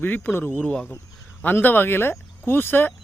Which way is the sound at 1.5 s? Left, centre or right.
Left.